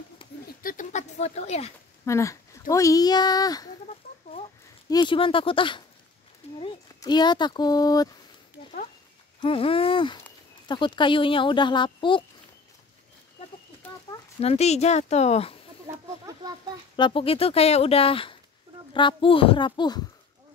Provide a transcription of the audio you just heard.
Itu tempat foto ya? Mana? Oh iya. Iya, cuman takut ah. Ngeri. Iya, takut. Jatuh? Takut kayunya udah lapuk. Lapuk itu apa? Nanti jatuh. Lapuk itu apa? Lapuk itu kayak udah rapuh, rapuh.